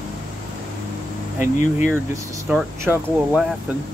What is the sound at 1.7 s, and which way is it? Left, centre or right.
Speech, centre.